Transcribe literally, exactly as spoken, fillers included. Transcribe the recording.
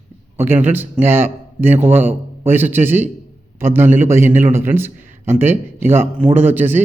ఓకేనా ఫ్రెండ్స్? ఇంకా దీని యొక్క వయసు వచ్చేసి పద్నాలుగు నెలలు, పదిహేను నెలలు ఉంటుంది ఫ్రెండ్స్, అంతే. ఇక మూడోది వచ్చేసి.